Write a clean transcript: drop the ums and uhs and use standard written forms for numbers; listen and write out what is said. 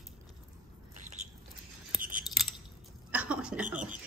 Oh no.